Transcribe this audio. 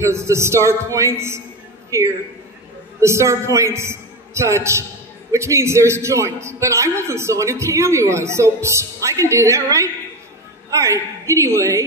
Because the star points here, the star points touch, which means there's joints. But I wasn't sewing it, Tammy was. So psh, I can do that, right? All right, anyway.